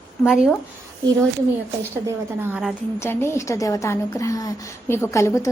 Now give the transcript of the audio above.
మరియు ఈరోజు మీ యొక్క ఇష్టదేవతను ఆరాధించండి. ఇష్టదేవత అనుగ్రహం మీకు కలుగుతుంది.